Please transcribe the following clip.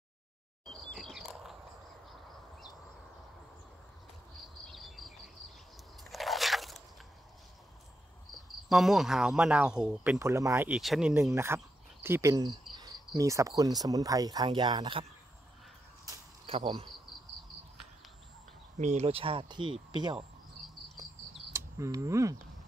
มะม่วงหาวมะนาวโหเป็นผลไม้อีกชนิดหนึ่งนะครับ ที่เป็น มีสรรพคุณสมุนไพรทางยานะครับ ครับผม มีรสชาติที่เปรี้ยว